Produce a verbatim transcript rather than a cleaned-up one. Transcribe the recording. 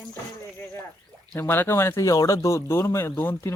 वेगवेगळा. नाही, मला काय म्हणायचं, एवढा दो दोन महिने, दोन तीन.